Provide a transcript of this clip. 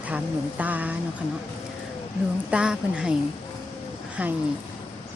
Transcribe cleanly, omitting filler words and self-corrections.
ถามหลวงตาเนาะค่ะเนาะ หลวงตาเพิ่นให้